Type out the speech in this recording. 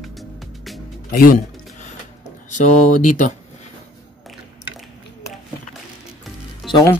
Ayun. So, dito. So, kung